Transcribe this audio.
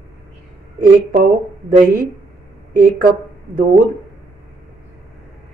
1 पाव दही, 1 कप दूध।